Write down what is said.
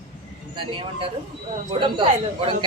దాన్ని ఏమంటారు, బుడంకాయలు.